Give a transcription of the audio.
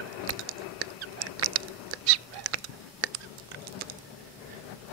Relax, relax, relax.